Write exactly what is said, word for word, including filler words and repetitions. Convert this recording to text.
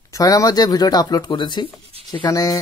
ছয় নম্বর যে ভিডিওটা আপলোড করেছি সেখানে।